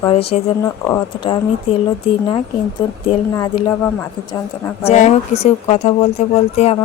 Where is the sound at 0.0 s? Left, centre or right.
Left.